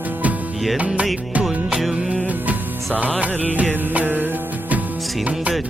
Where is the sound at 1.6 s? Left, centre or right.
Centre.